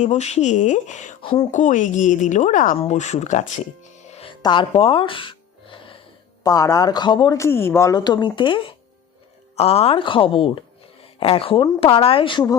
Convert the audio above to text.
বসিয়ে হুঁকো এগিয়ে দিল রাম বসুর কাছে। তারপর পাড়ার খবর কি বলো তো মিতে? আর খবর, এখন পাড়ায় শুভ।